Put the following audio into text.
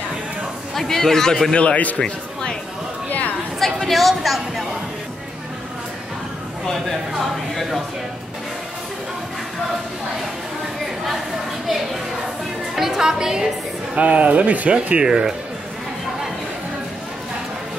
Like, it's like vanilla ice cream. Just plain. Yeah. It's like vanilla without vanilla. You guys are all set. Any toppings? Let me check here.